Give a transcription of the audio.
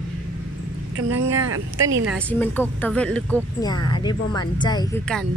ກຳລັງງາມ. ໂຕນີ້ໜ້າຊິແມ່ນກົກຕາເວັນ ຫຼື ກົກຫຍ້າເດ້ ບໍ່ໝັ້ນໃຈຄືກັນເ